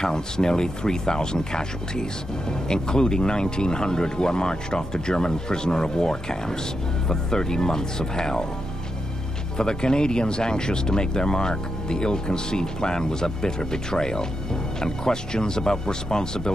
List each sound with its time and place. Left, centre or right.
0.0 s speech: left
9.6 s speech: left